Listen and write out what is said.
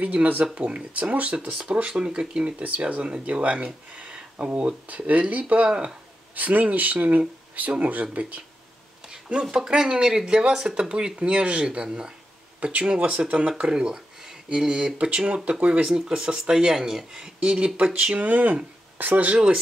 Видимо, запомнится. Может, это с прошлыми какими-то связано делами, вот, либо с нынешними. Все может быть. Ну, по крайней мере, для вас это будет неожиданно. Почему вас это накрыло? Или почему такое возникло состояние? Или почему сложилась